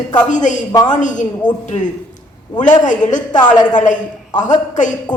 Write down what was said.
கவிதை பாணியின் ஊற்று. உலக எழுத்தாளர்களை அகக்கைக்குள்.